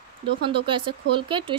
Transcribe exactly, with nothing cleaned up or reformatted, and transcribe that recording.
दो फंदों को ऐसे खोल के ट्विस्ट।